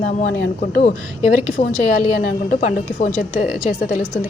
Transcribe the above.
అని అనుకుంటూ ఎవరికి ఫోన్ చేయాలి అని అనుకుంటూ పండుగకి ఫోన్ చేస్తే తెలుస్తుంది.